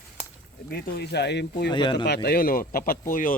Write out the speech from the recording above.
Dito isa, ayun po yung katapat. Ayan, okay. Ayun oh, tapat po yun.